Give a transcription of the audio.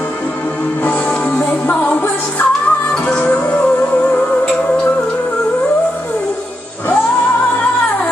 Make my wish come true.